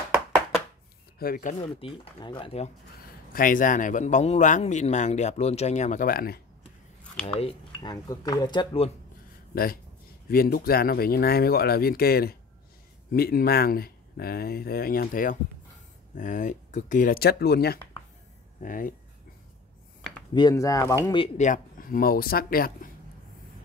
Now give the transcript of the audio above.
Hơi bị cấn hơn một tí. Đấy, các bạn thấy không? Khay da này vẫn bóng loáng mịn màng đẹp luôn cho anh em và các bạn này. Đấy, hàng cực kỳ là chất luôn. Đây, viên đúc ra nó phải như này mới gọi là viên kê này. Mịn màng này. Đấy, thấy anh em thấy không? Đấy, cực kỳ là chất luôn nhá. Đấy. Viên da bóng mịn đẹp, màu sắc đẹp.